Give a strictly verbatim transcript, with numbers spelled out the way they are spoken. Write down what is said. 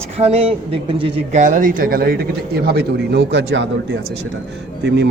মাঝখানে দেখবেন যে যে গ্যালারিটা গ্যালারিটা কিন্তু এভাবে তৈরি, নৌকার যে আদলটি আছে সেটা তেমনি।